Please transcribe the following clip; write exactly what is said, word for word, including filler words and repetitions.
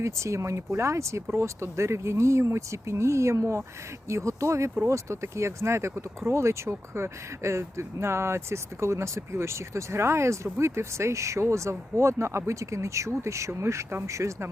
Від цієї маніпуляції просто дерев'яніємо, ціпеніємо і готові просто такі, як знаєте, як ото кроличок на ці, коли на сопілочці хтось грає, зробити все, що завгодно, аби тільки не чути, що ми ж там щось.